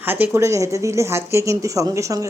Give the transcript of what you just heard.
হাতে করে ঘেঁটে দিলে হাতকে কিন্তু সঙ্গে সঙ্গে।